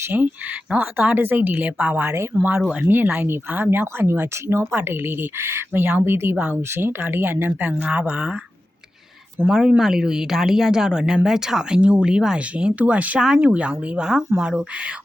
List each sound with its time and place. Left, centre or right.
0.0 s speech: right
2.8 s speech: right
9.5 s speech: centre
13.1 s speech: centre